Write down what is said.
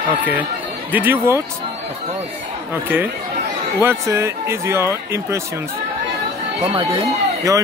Okay. Did you vote? Of course. Okay. What is your impressions? Come again? Your